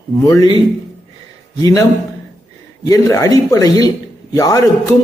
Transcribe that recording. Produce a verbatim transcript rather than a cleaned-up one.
மொழி, இனம் என்ற அடிப்படையில் யாருக்கும்.